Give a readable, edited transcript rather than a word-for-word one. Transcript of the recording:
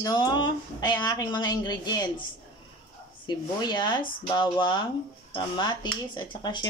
No, ay ang aking mga ingredients. Sibuyas, bawang, kamatis, at saka.